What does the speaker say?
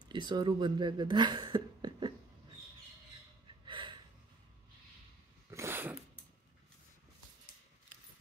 ये सोरू बन रहा है गधा।